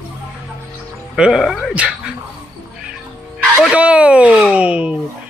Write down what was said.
Ôi trời.